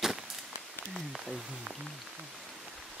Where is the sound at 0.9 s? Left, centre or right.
Centre.